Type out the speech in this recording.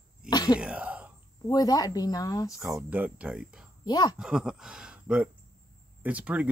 Yeah. Boy, that'd be nice. It's called duct tape. Yeah. But it's a pretty good.